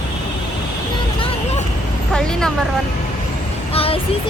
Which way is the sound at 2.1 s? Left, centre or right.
Centre.